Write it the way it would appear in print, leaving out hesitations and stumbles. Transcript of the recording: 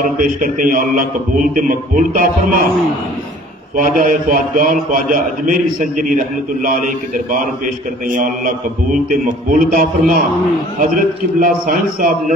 पेश करते हैं, या अल्लाह कबूल ते मकबूल अता फरमा। ख्वाजा ख्वाजगान ख्वाजा अजमेरी संजरी रहमतुल्लाह अलैह के दरबार में पेश करते हैं, या अल्लाह कबूल ते मकबूल अता फरमा। हजरत किबला साईं साहब।